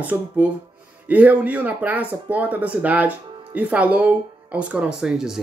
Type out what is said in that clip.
Sobre o povo. E reuniu na praça, porta da cidade, e falou aos corações, dizendo.